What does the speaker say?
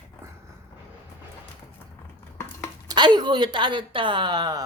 아이고, 이거 따졌다.